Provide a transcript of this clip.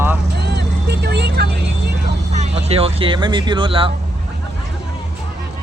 พี่จูยิ่งทำอย่างนี้ยิ่งสงสัย โอเค โอเค ไม่มีพิรุธแล้ว